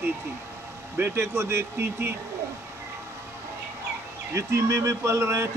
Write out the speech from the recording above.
थी, बेटे को देखती थी, यतीमे में पल रहे थे।